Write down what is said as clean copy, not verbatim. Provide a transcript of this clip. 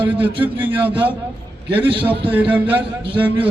Tüm dünyada geniş çapta eylemler düzenliyor.